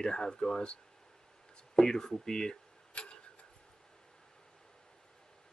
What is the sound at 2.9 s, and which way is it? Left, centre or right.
Tick-tock, left.